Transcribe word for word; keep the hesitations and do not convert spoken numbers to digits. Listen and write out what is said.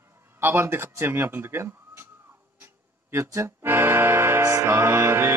আবার দেখাচ্ছি আমি আপনাদেরকে কি হচ্ছে। সা রে।